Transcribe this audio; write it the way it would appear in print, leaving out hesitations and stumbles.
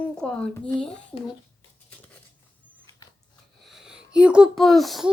거 아니에요? 이것 봐.